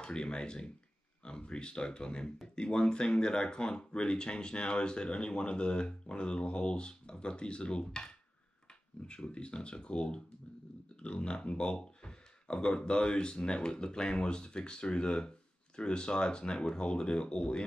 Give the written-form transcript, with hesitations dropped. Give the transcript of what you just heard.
Pretty amazing. I'm pretty stoked on them. The one thing that I can't really change now is that only one of the little holes, I've got these little, I'm not sure what these nuts are called, little nut and bolt. I've got those, and that was the plan was to fix through the sides, and that would hold it all in.